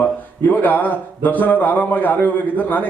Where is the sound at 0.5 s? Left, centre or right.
Left.